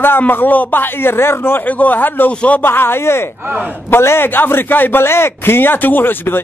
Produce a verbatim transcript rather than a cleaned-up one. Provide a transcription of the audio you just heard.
Adaa maqloo bax iyo reer noo xigoo hadhow soo baxahayee, bal eeg Afrikay, bal eeg Kenyaatigu wuxuu isbiday.